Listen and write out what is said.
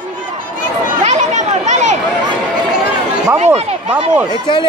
Dale, mi amor, dale. Vamos, vamos. Échale.